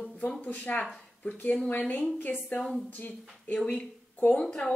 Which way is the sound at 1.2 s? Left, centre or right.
Left.